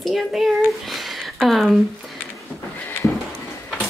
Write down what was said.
See it there?